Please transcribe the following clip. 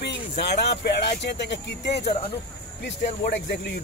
झाडां पेडाचें तांकां कितेंय जर. Anu, please tell what exactly you.